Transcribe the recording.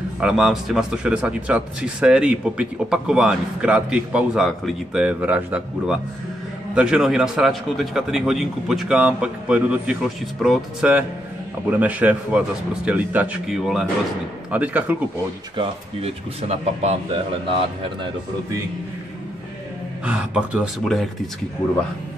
Ale mám s těma 160 třeba 3 sérii po 5 opakování v krátkých pauzách, lidi, to je vražda, kurva. Takže nohy na sráčku, teďka tedy hodinku počkám, pak pojedu do těch Loštic pro otce a budeme šéfovat zase prostě litačky, vole, hrozný. A teďka chvilku pohodička, v klídečku se napapám téhle nádherné dobroty. A pak to zase bude hektický, kurva.